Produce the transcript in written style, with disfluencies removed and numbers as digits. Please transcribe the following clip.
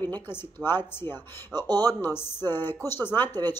Neka situacija, odnos, ko što znate već.